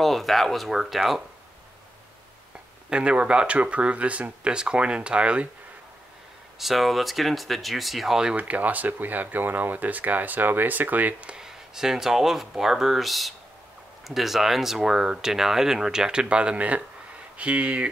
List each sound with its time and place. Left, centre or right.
0.0 s speech: centre
2.9 s speech: right
6.6 s speech: centre
8.4 s speech: right
11.4 s speech: centre; by 17.8 s right